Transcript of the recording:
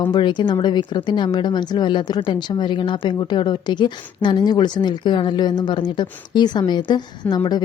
ആകുമ്പോഴേക്കും നമ്മുടെ വിക്രത്തിന്റെ അമ്മയുടെ മനസ്സിൽ വല്ലാത്തൊരു ടെൻഷൻ വരികയാണ്. ആ പെൺകുട്ടി അവിടെ ഒറ്റയ്ക്ക് നനഞ്ഞു കുളിച്ച് നിൽക്കുകയാണല്ലോ എന്നും പറഞ്ഞിട്ട്. ഈ സമയത്ത് നമ്മുടെ